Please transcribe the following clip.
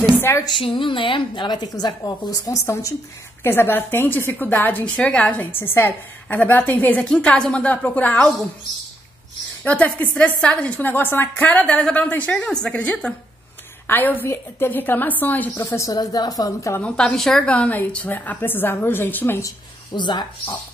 Ver certinho, né? Ela vai ter que usar óculos constante, porque a Isabela tem dificuldade em enxergar, gente, sério. A Isabela tem vezes aqui em casa, eu mando ela procurar algo. Eu até fico estressada, gente, com o negócio na cara dela, a Isabela não tá enxergando, vocês acreditam? Aí eu vi, teve reclamações de professoras dela falando que ela não tava enxergando, aí tipo, ela precisava urgentemente usar óculos.